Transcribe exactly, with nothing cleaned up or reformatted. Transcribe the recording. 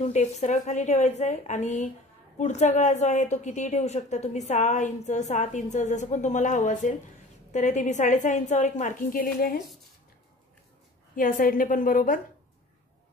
Tape सरळ खाली ठेवायचा आहे आणि पुढचा गळा जो आहे तो कितीही ठेवू शकता तुम्ही, सहा इंच, सात इंच, जसं पण तुम्हाला हवं असेल. तर इथे मी साडेसहा इंचावर एक मार्किंग केलेली आहे, या साईडने पण बरोबर.